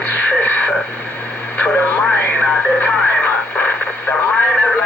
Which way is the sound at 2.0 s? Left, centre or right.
Left.